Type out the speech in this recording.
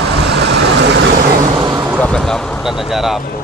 घूमने के लिए पूरा बहरामपुर का नज़ारा आप लोग।